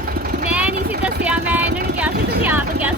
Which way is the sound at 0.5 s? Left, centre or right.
Centre.